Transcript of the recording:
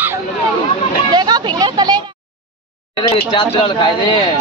देखो, फिंगर तले। अरे, चार खाए दे।